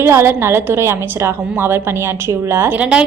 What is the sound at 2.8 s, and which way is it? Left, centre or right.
Speech, centre.